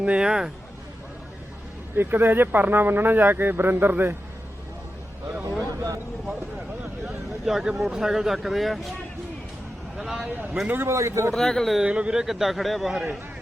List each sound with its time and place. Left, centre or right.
0.0 s speech: centre
2.0 s speech: right
7.4 s speech: centre
10.0 s speech: centre
10.8 s a man's voice: right
11.3 s speech: centre
11.8 s speech: centre
12.2 s speech: centre